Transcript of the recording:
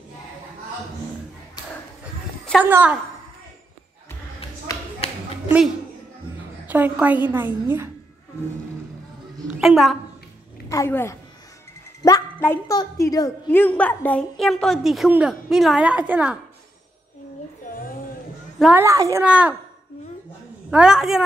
Xong rồi. Mi cho anh quay cái này nhé. Anh bảo ai về. Bạn đánh tôi thì được, nhưng bạn đánh em tôi thì không được. Mi nói lại xem nào. Nói lại xem nào. Nói lại xem nào.